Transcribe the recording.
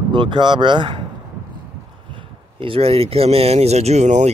Little Cobra, he's ready to come in. He's our juvenile. He